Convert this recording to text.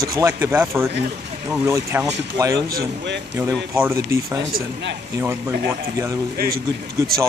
A collective effort, and really talented players, and they were part of the defense, and everybody worked together. It was a good, solid.